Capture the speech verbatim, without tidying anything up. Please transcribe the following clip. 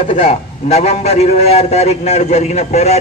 November ఇరవై ఆరు తారీఖు నాడు జరిగిన పోరాట.